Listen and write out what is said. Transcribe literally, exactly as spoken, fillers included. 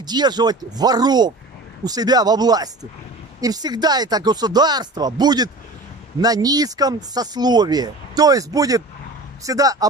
Поддерживать воров у себя во власти. И всегда это государство будет на низком сословии. То есть будет всегда.